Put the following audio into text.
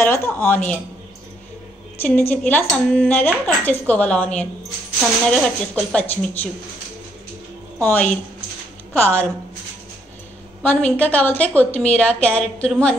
తర్వాత ఆనియన్ చిన్న చిన్న ఇలా సన్నగా కట్ చేసుకోవాలి. ఆనియన్ సన్నగా కట్ చేసుకోవాలి. పచ్చిమిర్చి, ఆయిల్, కారం. మనం ఇంకా కావాలంటే కొత్తిమీర, క్యారెట్ తురుము.